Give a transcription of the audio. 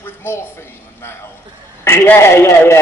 With morphine now. Yeah.